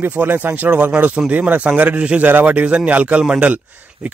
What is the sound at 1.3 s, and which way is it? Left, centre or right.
A man's voice, right.